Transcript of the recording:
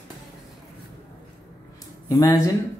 Imagine.